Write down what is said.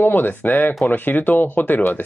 後もですね、このヒルトンホテルはです